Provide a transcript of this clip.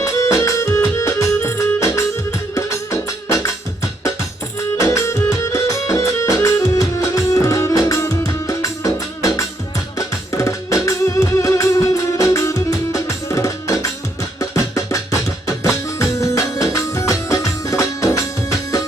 (no speech)